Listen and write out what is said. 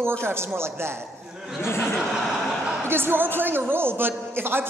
Warcraft is more like that. Because you are playing a role, but if I